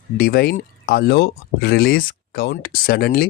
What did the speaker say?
Divine allow release count suddenly.